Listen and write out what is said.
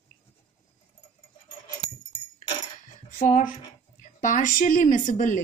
For partially miscible